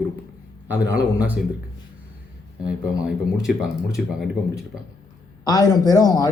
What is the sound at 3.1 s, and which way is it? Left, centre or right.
Speech, centre.